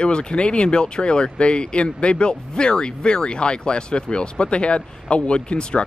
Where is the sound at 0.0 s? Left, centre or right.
Left.